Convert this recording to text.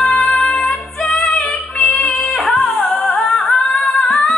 Take me home.